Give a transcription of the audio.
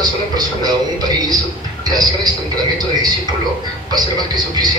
Sola persona o un país, hacer este entrenamiento de discípulo va a ser más que suficiente.